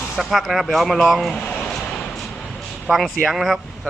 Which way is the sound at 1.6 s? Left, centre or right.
Centre.